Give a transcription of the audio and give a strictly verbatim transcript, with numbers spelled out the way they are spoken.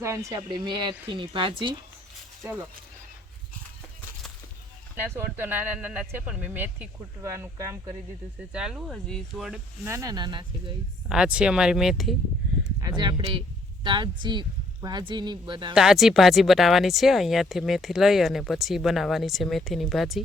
છે આપણે મેથીની ભાજી. ચલો, ના છોડ તો નાના નાના છે, પણ મેં મેથી ખૂટવાનું કામ કરી દીધું છે ચાલુ. હજી છોડ નાના નાના છે ગાઈસ. આ છે અમારી મેથી. આજે આપણે તાજી ભાજીની બનાવ તાજી ભાજી બનાવવાની છે. અહીંયાથી મેથી લઈ અને પછી બનાવવાની છે મેથીની ભાજી.